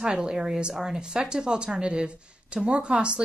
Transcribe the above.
Tidal areas are an effective alternative to more costly